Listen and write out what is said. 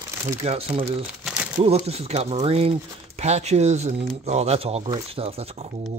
We've got some of his, ooh, look, this has got Marine patches, and oh, that's all great stuff. That's cool.